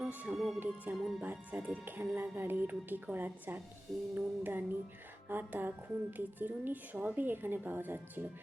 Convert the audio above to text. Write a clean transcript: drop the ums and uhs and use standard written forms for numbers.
সামগ্রী যেমন বাচ্চাদের খেলনা গাড়ি, রুটি করার চাকি, নুনদানি, আতা, খুন্তি, চিরুনি সবই এখানে পাওয়া যাচ্ছিল।